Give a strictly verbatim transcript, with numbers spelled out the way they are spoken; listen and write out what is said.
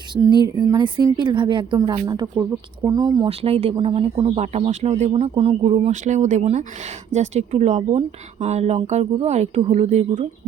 মানে সিম্পলভাবে একদম রান্নাটা করব, কোনো মশলাই দেবো না, মানে কোনো বাটা মশলাও দেবো না, কোনো গুঁড়ো মশলাও দেবো না, জাস্ট একটু লবণ আর লঙ্কার গুঁড়ো আর একটু হলুদের গুঁড়ো।